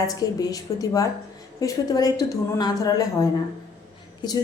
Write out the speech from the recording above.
আজকে বৃহস্পতিবার, বৃহস্পতিবারে একটু ধুনো না ধরালে হয় না। কিছু।